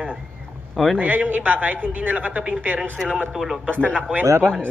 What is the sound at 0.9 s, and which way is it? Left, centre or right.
Speech, right.